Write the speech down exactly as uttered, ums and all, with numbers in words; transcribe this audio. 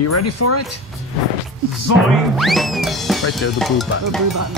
You ready for it? Zoink! Right there, the blue button. The blue button.